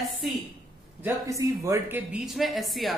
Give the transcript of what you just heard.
SC, जब किसी word के बीच में SC।